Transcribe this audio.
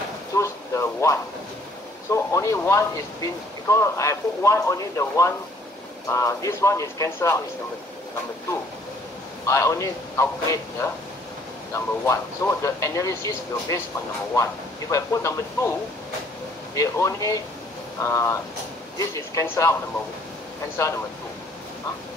Choose the 1. So only 1 is been, because I put 1, only the 1, this one is cancel out is number 2. I only calculate the number 1. So the analysis will based on number 1. If I put number 2, they only, this is cancel out number 2. Huh?